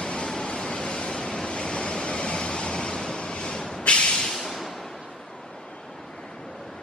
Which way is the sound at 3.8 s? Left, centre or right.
Left.